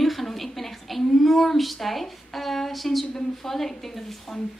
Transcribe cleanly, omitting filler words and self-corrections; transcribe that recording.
Nu gaan doen. Ik ben echt enorm stijf sinds ik ben bevallen. Ik denk dat het gewoon